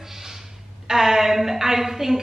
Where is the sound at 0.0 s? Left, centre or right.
Centre.